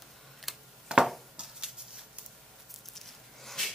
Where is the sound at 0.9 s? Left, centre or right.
Right.